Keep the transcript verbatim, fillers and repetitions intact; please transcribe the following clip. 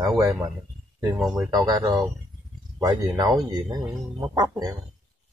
Ở quê mình chuyên môn đi câu cá rô, bởi vì nói gì nó mất bóc vậy mà.